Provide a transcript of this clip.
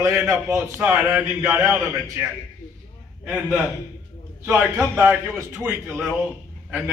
Laying up outside. I hadn't even got out of it yet. And so I come back, it was tweaked a little, and